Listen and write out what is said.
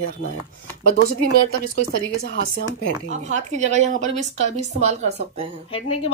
रखना है। बस 2 से 3 मिनट तक इसको इस तरीके से हाथ से हम फेंटेंगे। आप हाथ की जगह यहाँ पर भी इसका भी इस्तेमाल कर सकते हैं। फेंटने के।